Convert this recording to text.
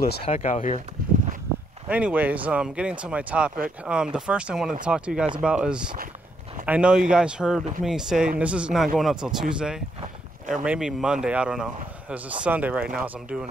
As heck out here. Anyways, getting to my topic. The first thing I wanted to talk to you guys about is, I know you guys heard me say, and this is not going up till Tuesday, or maybe Monday, I don't know. This is Sunday right now as I'm doing